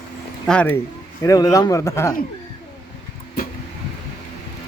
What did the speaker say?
আরে এটা বলে দাম ভর্তা।